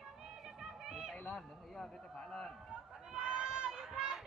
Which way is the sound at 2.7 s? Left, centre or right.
Centre.